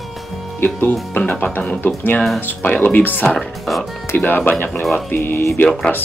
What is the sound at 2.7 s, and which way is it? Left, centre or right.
Speech, left.